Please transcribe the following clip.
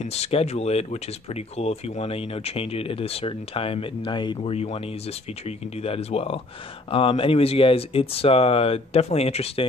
Can schedule it, which is pretty cool. If you want to, change it at a certain time at night where you want to use this feature, you can do that as well. Anyways, you guys, it's definitely interesting.